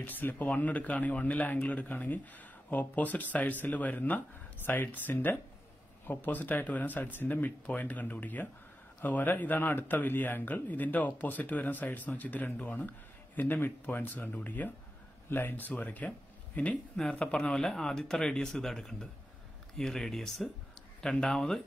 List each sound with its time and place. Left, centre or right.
0.0 s speech: left
16.9 s speech: centre